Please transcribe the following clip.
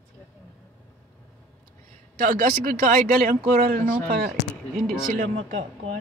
Tagas gud kaay gali ang coral, no, para hindi sila makakuan.